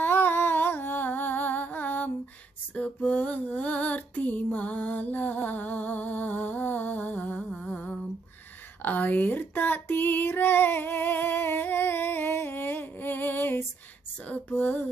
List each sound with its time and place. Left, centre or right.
0.0 s humming: left
2.7 s female singing: centre
7.6 s humming: centre
8.8 s female singing: left
14.2 s a sound: left